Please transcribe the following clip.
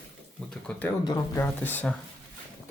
Буде котел дороблятися.